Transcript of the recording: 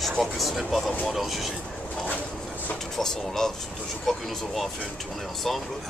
Je crois que ce n'est pas à moi d'en juger. De toute façon, là, je crois que nous aurons à faire une tournée ensemble.